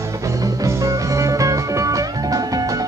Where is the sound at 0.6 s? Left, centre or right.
Right.